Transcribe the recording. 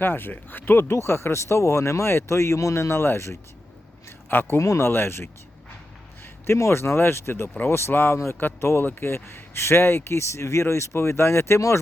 Каже, хто Духа Христового не має, той йому не належить. А кому належить? Ти можеш належати до православної, католики, ще якісь віроісповідання. Ти можеш.